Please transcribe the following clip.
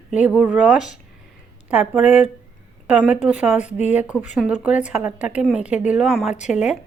লেবুর রস, তারপরে টমেটো সস দিয়ে খুব সুন্দর করে সালাদটাকে মেখে দিল আমার ছেলে।